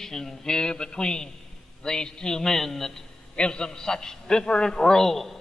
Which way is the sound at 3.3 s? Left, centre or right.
Left.